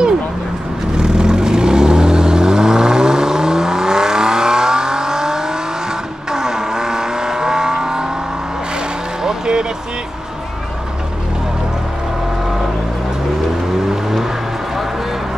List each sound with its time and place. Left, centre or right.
0.9 s vehicle: right
9.2 s vehicle: right